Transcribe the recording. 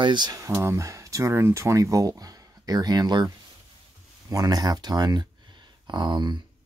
Guys, 220 volt air handler, 1.5 ton.